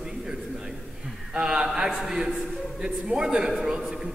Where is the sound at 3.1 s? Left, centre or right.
Centre.